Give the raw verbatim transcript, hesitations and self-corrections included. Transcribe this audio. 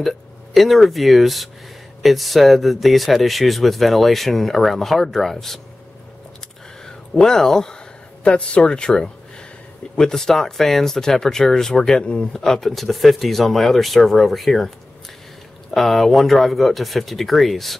In the reviews, it said that these had issues with ventilation around the hard drives. Well, that's sort of true. With the stock fans, the temperatures were getting up into the fifties on my other server over here. Uh, one drive would go up to fifty degrees.